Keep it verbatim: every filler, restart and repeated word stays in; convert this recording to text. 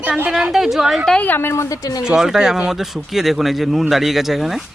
টানতে টানতে ওই জলটাই আমের মধ্যে টেনে নেয়, শুকিয়ে জলটাই আমের মধ্যে শুকিয়ে দেখুন এই যে নুন দাঁড়িয়ে গেছে এখানে।